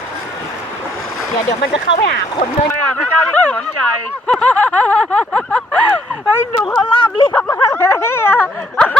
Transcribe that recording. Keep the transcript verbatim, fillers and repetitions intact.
เดี๋ยวเดี๋ยวมันจะเข้าไปหาคนเลย ไม่อ่ะไม่กล้าวิ่งถนนใหญ่ เฮ้ยดูเขาลาบเรียบมากเลยอะ